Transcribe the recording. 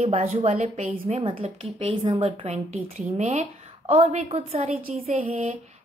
बाजू वाले पेज में, मतलब कि पेज नंबर 23 में और भी कुछ सारी चीजें हैं।